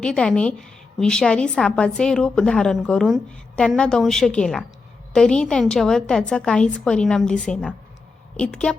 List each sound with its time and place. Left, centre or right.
0.0 s a woman's voice: centre